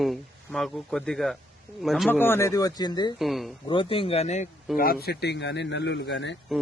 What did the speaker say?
మాకు కొద్దిగా నమ్మకం అనేది వచ్చింది. గ్రోతింగ్ గానీ, క్రాప్ సెట్టింగ్ గానీ, నల్లులు గానీ.